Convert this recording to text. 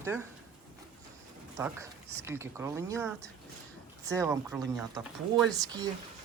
Так, скільки кроленят. Це вам кроленята польські.